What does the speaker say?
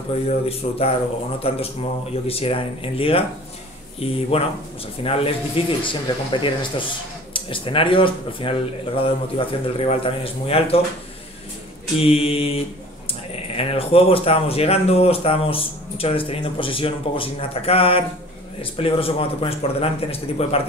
Podido disfrutar o no tantos como yo quisiera en Liga. Y bueno, pues al final es difícil siempre competir en estos escenarios, porque al final el grado de motivación del rival también es muy alto. Y en el juego estábamos llegando, estábamos muchas veces teniendo posesión un poco sin atacar. Es peligroso cuando te pones por delante en este tipo de partidos.